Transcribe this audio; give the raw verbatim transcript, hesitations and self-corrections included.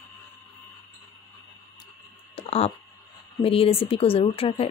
तो आप मेरी ये रेसिपी को ज़रूर ट्राई।